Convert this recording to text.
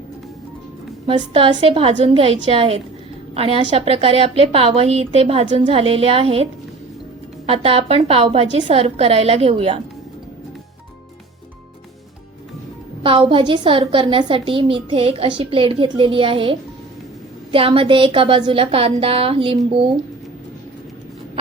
मस्त असे भाजून घ्यायचे आहेत आणि अशा प्रकारे आपले पावही इथे भाजून झालेले आहेत. आता आपण पावभाजी सर्व करायला घेऊया. पावभाजी सर्व करण्यासाठी मी इथे एक अशी प्लेट घेतलेली आहे. त्यामध्ये एका बाजूला कांदा, लिंबू.